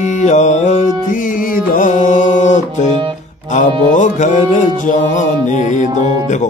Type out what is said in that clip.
आधी रात अब घर जाने दो। देखो।